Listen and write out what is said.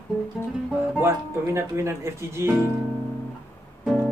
Buat peminat-peminat FTG.